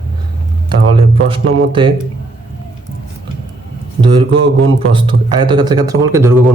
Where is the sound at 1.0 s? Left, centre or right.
Centre.